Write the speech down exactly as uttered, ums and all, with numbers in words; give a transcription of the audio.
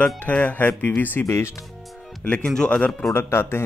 Product है है P V C based, लेकिन जो अदर प्रोडक्ट आते हैं।